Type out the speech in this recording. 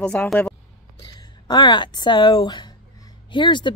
Off level. All right, so here's the